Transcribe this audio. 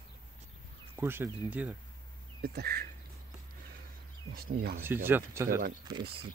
Kush e din tjetër? E tash. Është një javë. Si gjithë, çfarë? Si.